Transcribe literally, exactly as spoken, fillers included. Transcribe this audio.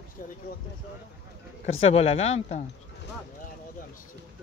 Kirsa bo'ladi hamdan.